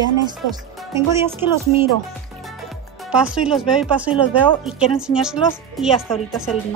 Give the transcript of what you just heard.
Vean estos. Tengo días que los miro. Paso y los veo y paso y los veo y quiero enseñárselos y hasta ahorita se